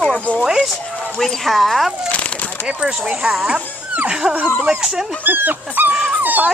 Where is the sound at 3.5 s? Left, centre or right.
Right.